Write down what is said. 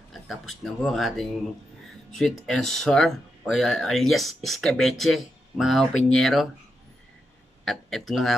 At tapos na po ang ating sweet and sour o alias escabeche, mga openyero. At ito na nga.